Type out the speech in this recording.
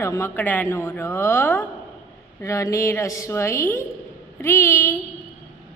રમકડાનો ર, રને રસ્વઈ રી.